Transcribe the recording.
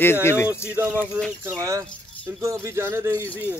चीज़ की भी। और सीधा वहाँ से करवाया, इनको अभी जाने दें, इजी है।